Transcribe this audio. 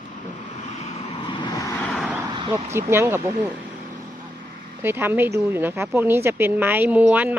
ลบคลิปยังกับบ่ฮู้ เคยทำให้ดูอยู่นะคะ พวกนี้จะเป็นไม้ม้วน